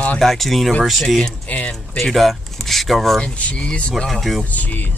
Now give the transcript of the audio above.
Back to the university to discover and cheese. What to do. Cheese.